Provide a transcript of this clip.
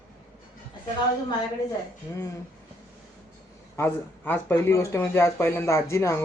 असं का अजून माझ्याकडेच आहे. आज पहिली गोष्ट म्हणजे आज पहिल्यांदा आजीने आंघोळ.